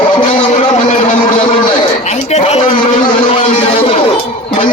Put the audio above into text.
మధ్యాహ్నం కూడా 12 13 జతలు ఉన్నాయి. మొత్తం ఈరోజు 25 జతలు.